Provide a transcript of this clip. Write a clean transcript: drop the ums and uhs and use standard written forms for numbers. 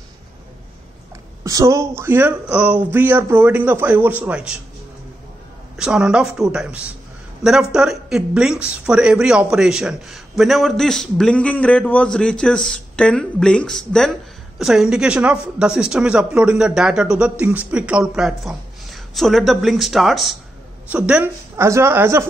So here we are providing the 5 volts, right? It's on and off 2 times. Then after it blinks for every operation. Whenever this blinking rate was reaches 10 blinks, then it's an indication of the system is uploading the data to the ThingSpeak cloud platform. So let the blink starts. So then as of